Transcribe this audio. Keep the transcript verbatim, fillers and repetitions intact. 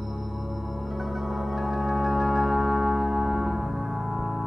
(no speech)